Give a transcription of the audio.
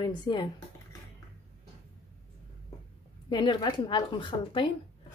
مزيان، يعني 4 المعالق مخلطين.